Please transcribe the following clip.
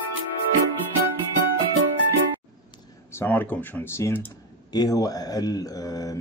السلام عليكم يا باشمهندسين. إيه هو أقل؟